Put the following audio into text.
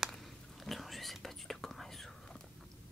Donc je sais pas du tout comment elle s'ouvre.